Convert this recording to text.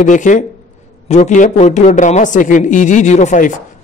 देखें, जो कि है पोएट्री और drama second EG 05।